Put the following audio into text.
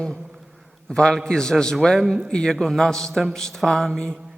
walki ze złem i jego następstwami.